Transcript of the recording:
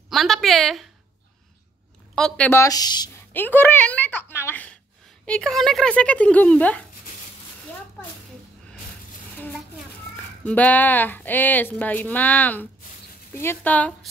Mantap ya. Oke, Bos. Iki rene kok malah. Iki kene kreseke dienggo Mbah. Ya apa iki? Mbahnya apa? Mbah, Mbah Imam. Piye to?